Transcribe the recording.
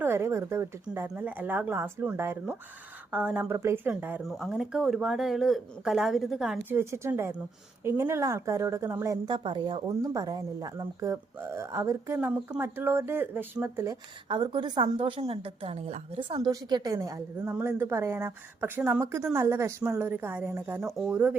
വരെ വെറുതെ വിട്ടിട്ടുണ്ടായിരുന്നില്ല. എല്ലാ ഗ്ലാസ്സിലും ഉണ്ടായിരുന്നു, നമ്പർ പ്ലേറ്റിലുണ്ടായിരുന്നു. അങ്ങനെയൊക്കെ ഒരുപാട് അയാൾ കലാവിരുത് കാണിച്ചു വെച്ചിട്ടുണ്ടായിരുന്നു. ഇങ്ങനെയുള്ള ആൾക്കാരോടൊക്കെ നമ്മൾ എന്താ പറയുക? ഒന്നും പറയാനില്ല. നമുക്ക് അവർക്ക് നമുക്ക് മറ്റുള്ളവരുടെ വിഷമത്തിൽ അവർക്കൊരു സന്തോഷം കണ്ടെത്തുകയാണെങ്കിൽ അവർ സന്തോഷിക്കട്ടെ എന്നേ, അല്ലാതെ നമ്മൾ എന്ത് പറയാനാ. പക്ഷെ നമുക്കിത് നല്ല വിഷമമുള്ള ഒരു കാര്യമാണ്. കാരണം ഓരോ